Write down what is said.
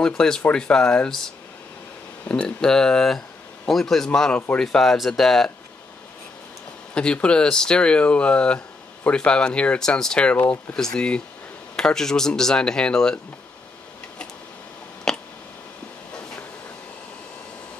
Only plays 45s, and it only plays mono 45s at that. If you put a stereo 45 on here, it sounds terrible because the cartridge wasn't designed to handle it.